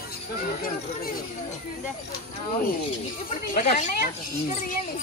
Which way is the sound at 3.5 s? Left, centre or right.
Left.